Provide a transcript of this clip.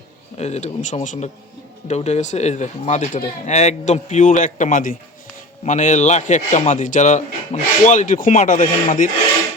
এই যে এটা কোনো সমস্যা না, এটা উঠে গেছে। এই যে দেখেন মাদিটা দেখেন, একদম পিওর একটা মাদি, মানে লাখে একটা মাদি। যারা মানে কোয়ালিটির খুমাটা দেখেন মাদির।